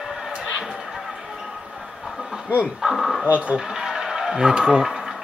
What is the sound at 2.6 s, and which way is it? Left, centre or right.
Speech, centre.